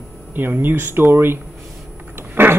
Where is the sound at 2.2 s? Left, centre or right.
Right.